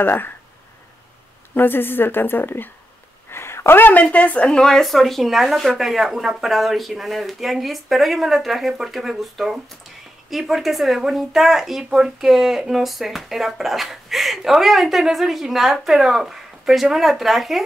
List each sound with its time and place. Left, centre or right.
0.0 s a woman's voice: left
1.5 s a woman's voice: left
3.3 s speech: left; by 17.6 s centre